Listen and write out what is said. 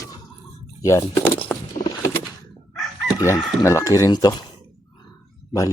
Yan. Yan, malaki rin to. Bali.